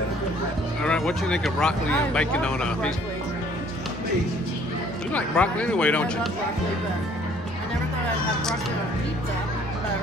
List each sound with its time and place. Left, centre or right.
0.8 s speech: centre
5.1 s speech: centre